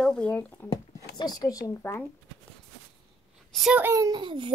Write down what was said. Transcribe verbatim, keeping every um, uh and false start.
So weird and so squishy and fun. So in